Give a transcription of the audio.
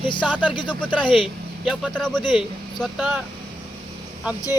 हे 6 तारखेचं पत्र आहे. या पत्रामध्ये स्वतः आमचे.